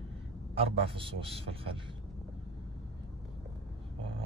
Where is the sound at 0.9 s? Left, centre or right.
Centre.